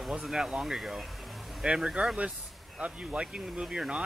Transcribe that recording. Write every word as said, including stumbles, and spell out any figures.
It wasn't that long ago. And regardless of you liking the movie or not,